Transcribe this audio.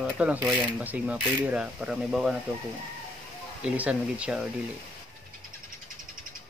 Ato lang suwayan basig mapwede ra para may bawa na to kung ilisan magid siya or dili.